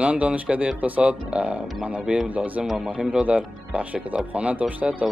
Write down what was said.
دانشکده اقتصاد منابع لازم و مهم را در بخش کتابخانه داشته تا.